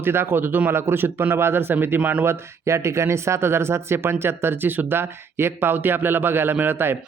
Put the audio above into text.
दाखवतो तुम्हाला. कृषी उत्पन्न बाजार समिती मानवत या ठिकाणी 7775ची सुद्धा एक पावती आपल्याला बघायला मिळत आहे.